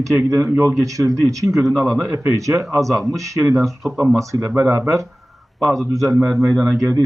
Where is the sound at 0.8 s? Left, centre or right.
Right.